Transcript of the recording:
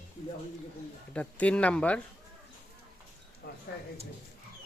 এটা 3 নাম্বার।